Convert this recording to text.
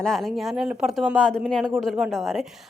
അല്ലെങ്കിൽ ഞാൻ പുറത്ത് പോകുമ്പോൾ ആദമിനെയാണ് കൂടുതൽ കൊണ്ടുപോകാറ്.